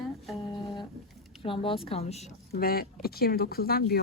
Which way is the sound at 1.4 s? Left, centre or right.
Centre.